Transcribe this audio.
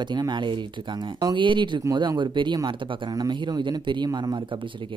பார்த்தீங்கன்னா மேலே ஏறிட்டு இருக்காங்க. அவங்க ஏறிட்டு இருக்கும்போது அவங்க ஒரு பெரிய மரத்தை பார்க்குறாங்க. நம்ம ஹீரோ இது என்ன பெரிய மரமா இருக்கு அப்படின்னு சொல்லி.